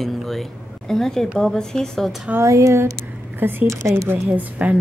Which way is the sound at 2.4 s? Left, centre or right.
Right.